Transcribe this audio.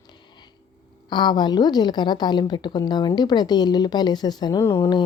ఆవాలు, జీలకర్ర తాలింపు పెట్టుకుందామండి. ఇప్పుడైతే ఎల్లుల్లిపాయలు వేసేసాను. నూనె.